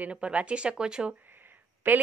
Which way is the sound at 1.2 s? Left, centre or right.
Right.